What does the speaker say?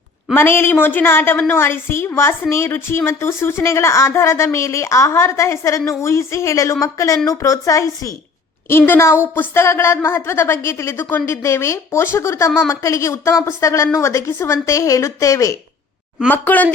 ಮನೆಯಲ್ಲಿ ಮೋಜಿನ ಆಟವನ್ನು ಆಡಿಸಿ. ವಾಸನೆ, ರುಚಿ ಮತ್ತು ಸೂಚನೆಗಳ ಆಧಾರದ ಮೇಲೆ ಆಹಾರದ ಹೆಸರನ್ನು ಊಹಿಸಿ ಹೇಳಲು ಮಕ್ಕಳನ್ನು ಪ್ರೋತ್ಸಾಹಿಸಿ. ಇಂದು ನಾವು ಪುಸ್ತಕಗಳ ಮಹತ್ವದ ಬಗ್ಗೆ ತಿಳಿದುಕೊಂಡಿದ್ದೇವೆ. ಪೋಷಕರು ತಮ್ಮ ಮಕ್ಕಳಿಗೆ ಉತ್ತಮ ಪುಸ್ತಕಗಳನ್ನು ಒದಗಿಸುವಂತೆ ಹೇಳುತ್ತೇವೆ. ಮಕ್ಕಳೊಂದಿಗೆ.